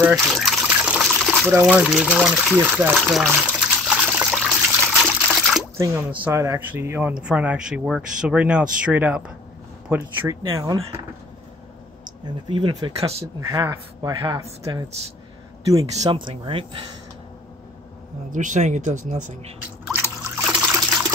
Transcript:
Pressure. What I want to do is I want to see if that thing on the side actually, on the front actually works. So right now it's straight up. Put it straight down. And even if it cuts it in half by half, then it's doing something, right? They're saying it does nothing.